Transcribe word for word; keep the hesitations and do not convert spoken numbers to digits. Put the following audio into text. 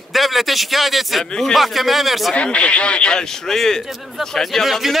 Devlete şikayet etsin. Mahkemeye versin. Hayır, şurayı kendi Mülküne.